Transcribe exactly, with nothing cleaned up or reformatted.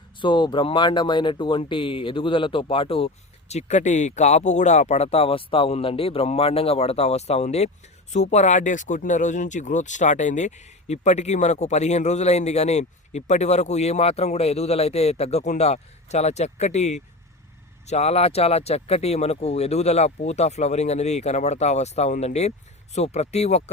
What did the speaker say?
So బ్రహ్మాండమైనటువంటి ఎదుగుదలతో పాటు చిక్కటి కాపు కూడా పడతా వస్తూ ఉందండి. బ్రహ్మాండంగా పడతా వస్తూ ఉంది. సూపర్ ఆర్డిఎక్స్ కొట్టిన రోజు నుంచి గ్రోత్ స్టార్ట్ అయింది. ఇప్పటికీ మనకు పదిహేను రోజులైంది, కానీ ఇప్పటి వరకు ఏమాత్రం కూడా ఎదుగుదల అయితే తగ్గకుండా చాలా చక్కటి, చాలా చాలా చక్కటి మనకు ఎదుగుదల, పూత, ఫ్లవరింగ్ అనేది కనబడతా వస్తూ ఉందండి. సో ప్రతి ఒక్క.